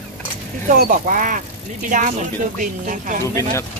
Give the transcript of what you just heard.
พี่โจบอกว่าพี่ด้าเหมือนเครื่องบินนะคะ ดูบินครับ